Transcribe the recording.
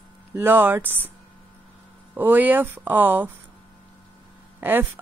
Lots OF of F.